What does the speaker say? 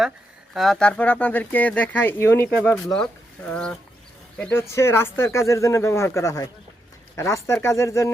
তারপর আপনাদেরকে দেখাই ইউনিপেভার ব্লক। এটা হচ্ছে রাস্তার কাজের জন্য ব্যবহার করা হয়। রাস্তার কাজের জন্য।